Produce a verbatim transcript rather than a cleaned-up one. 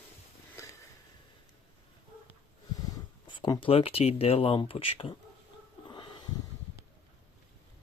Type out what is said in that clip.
В комплекті йде лампочка.